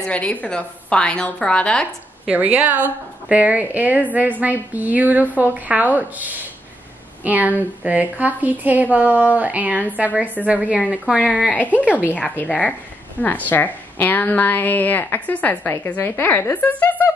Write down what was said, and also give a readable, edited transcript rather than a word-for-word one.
Ready for the final product? Here we go. There's my beautiful couch and the coffee table, and Severus is over here in the corner. I think he'll be happy there. I'm not sure. And my exercise bike is right there. This is just so